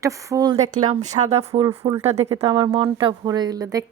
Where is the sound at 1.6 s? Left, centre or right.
Centre.